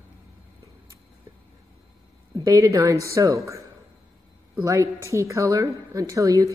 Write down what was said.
Betadine soak, light tea color until you